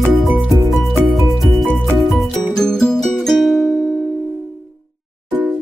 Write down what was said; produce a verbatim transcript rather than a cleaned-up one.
(no speech)